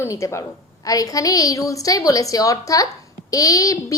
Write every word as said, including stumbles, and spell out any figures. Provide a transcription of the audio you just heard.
নিতে পারো। আর এখানে এই রুলসটাই বলেছে, অর্থাৎ এ।